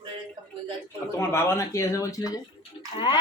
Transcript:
আর তোমার বাবা না কি এসে বলছিলে যে? হ্যাঁ।